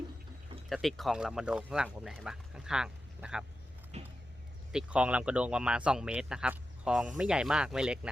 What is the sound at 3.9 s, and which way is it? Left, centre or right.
Vehicle, right.